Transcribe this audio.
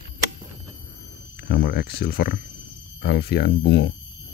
Hammer X Silver Alfian Bungo.